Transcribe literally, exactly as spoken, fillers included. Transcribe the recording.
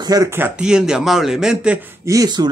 Que atiende amablemente y su